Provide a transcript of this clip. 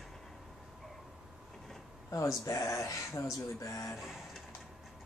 That was bad. That was really bad.